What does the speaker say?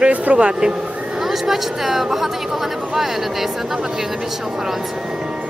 Реєструвати. Ну, ви ж бачите, багато ніколи не буває людей, все одно потрібно більше охоронців.